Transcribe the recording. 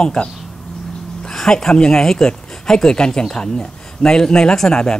กับ ให้ทำยังไงให้เกิดการแข่งขันเนี่ยในลักษณะแบบ